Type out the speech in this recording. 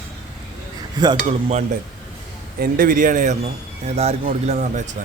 ഇതാ കുളുമ്പാണ്ടൻ. എന്റെ ബിരിയാണി ആയിരുന്നു, ഇതാർക്കും കൊടുക്കില്ല എന്ന് പറഞ്ഞ വെച്ചതാണ്.